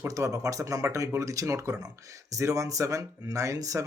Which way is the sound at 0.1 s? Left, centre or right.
Right.